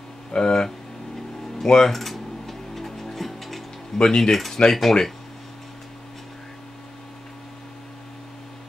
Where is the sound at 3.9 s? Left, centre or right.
Centre.